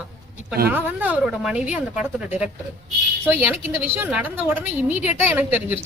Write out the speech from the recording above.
இப்ப நான் வந்து அவரோட மனைவி, அந்த படத்தோட டைரக்டர். சோ எனக்கு இந்த விஷயம் நடந்த உடனே இமீடியட்டா எனக்கு தெரிஞ்சிருச்சு.